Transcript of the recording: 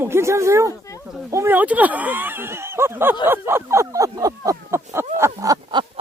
괜찮으세요? 어머야, 어쩌가.